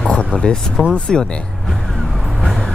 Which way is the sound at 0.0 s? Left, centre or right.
Left.